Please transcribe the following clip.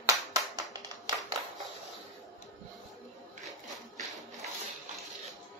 (no speech)